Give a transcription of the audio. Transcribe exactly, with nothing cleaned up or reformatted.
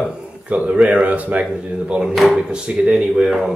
Got the rare earth magnet in the bottom here. We can stick it anywhere on.